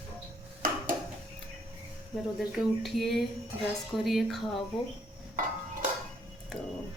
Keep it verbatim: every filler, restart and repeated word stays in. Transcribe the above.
এবার ওদেরকে উঠিয়ে ব্রাশ করিয়ে খাওয়াবো। তো।